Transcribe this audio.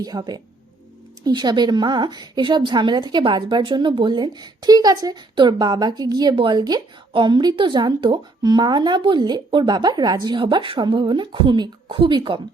হবে। ইসাবের মা এসব ঝামেলা থেকে বাঁচবার জন্য বললেন, ঠিক আছে, তোর বাবাকে গিয়ে বলগে। অমৃত জানতো মা না বললে ওর বাবা রাজি হবার সম্ভাবনা খুবই খুবই কম।